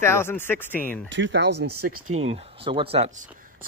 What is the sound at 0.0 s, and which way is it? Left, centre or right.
Speech, centre.